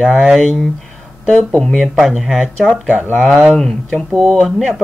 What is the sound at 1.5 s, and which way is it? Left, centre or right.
Speech, centre.